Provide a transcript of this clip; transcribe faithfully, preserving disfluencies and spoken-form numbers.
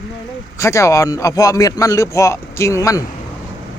เขาเจ้าเอาเอาเพาะเม็ดมันหรือเพาะกิ่งมัน